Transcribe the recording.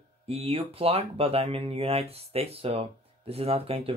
EU plug, but I'm in the United States, so this is not going to